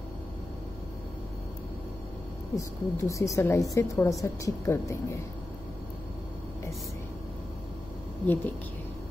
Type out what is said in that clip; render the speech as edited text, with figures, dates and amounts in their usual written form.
इसको दूसरी सिलाई से थोड़ा सा ठीक कर देंगे ऐसे। ये देखिए।